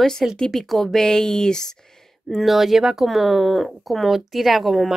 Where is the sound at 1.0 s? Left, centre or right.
Centre.